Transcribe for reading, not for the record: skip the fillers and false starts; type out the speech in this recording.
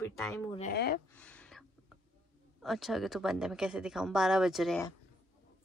Time हो रहा है, अच्छा आगे तो बंद है, मैं कैसे दिखाऊँ, 12 बज रहे हैं।